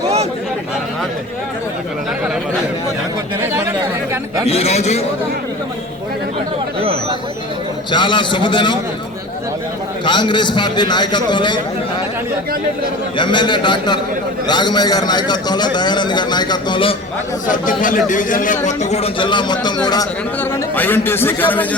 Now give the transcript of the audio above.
ఈరోజు చాలా శుభదినం. కాంగ్రెస్ పార్టీ నాయకత్వంలో, ఎమ్మెల్యే డాక్టర్ రాగమయి గారి నాయకత్వంలో, దయానంద్ గారి నాయకత్వంలో సత్తుపల్లి డివిజన్ లో, కొత్తగూడెం జిల్లా మొత్తం కూడా ఐఎన్టీయూసీ ఘన విజయం.